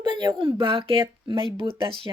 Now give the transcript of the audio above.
Ba niyo kung bakit may butas siya?